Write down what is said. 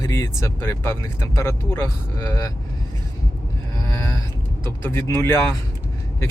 Гріється при певних температурах. Тобто від нуля.